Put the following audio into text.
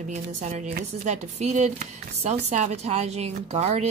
To be in this energy. This is that defeated, self-sabotaging, guarded.